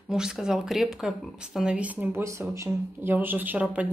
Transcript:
Муж сказал: крепко, становись, не бойся. В общем, я уже вчера поднялась.